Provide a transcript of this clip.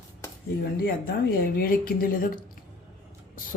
ఇదిగోండి వేద్దాం. వేడెక్కిందో లేదో.